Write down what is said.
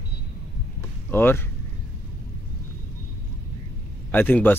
और I think बस।